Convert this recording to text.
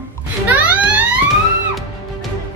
No!